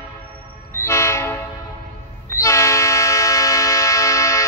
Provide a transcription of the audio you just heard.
(no speech)